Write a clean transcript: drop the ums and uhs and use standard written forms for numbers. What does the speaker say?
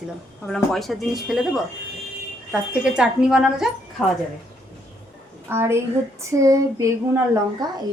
ভাবলাম পয়সার জিনিস ফেলে দেবো, তার থেকে চাটনি বানানো যাক, খাওয়া যাবে। আর এই হচ্ছে বেগুন আর লঙ্কা। এই।